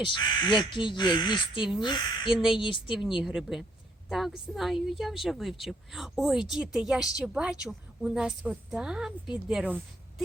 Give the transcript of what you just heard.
Які є їстівні і неїстівні гриби? Так, знаю, я вже вивчив. Ой, діти, я ще бачу, у нас отам під деревом.